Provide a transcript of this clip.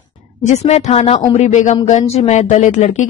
जिसमें थाना उमरी बेगमगंज में दलित लड़की।